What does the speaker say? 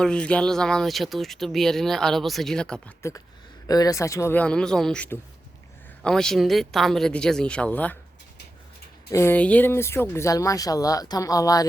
Rüzgarlı zamanda çatı uçtu, bir yerini araba sacıyla kapattık. Öyle saçma bir anımız olmuştu. Ama şimdi tamir edeceğiz inşallah. Yerimiz çok güzel maşallah. Tam avari.